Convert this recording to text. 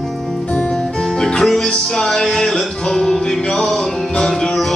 The crew is silent, holding on under.